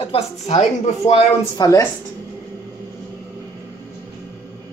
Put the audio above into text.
Etwas zeigen, bevor er uns verlässt?